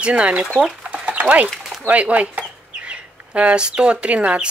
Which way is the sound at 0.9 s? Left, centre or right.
Right.